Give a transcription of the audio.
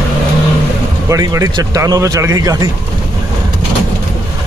बड़ी बड़ी चट्टानों पे चढ़ गई गाड़ी।